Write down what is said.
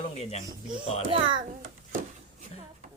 โรงเรียนยังอยู่ปออะไร ยัง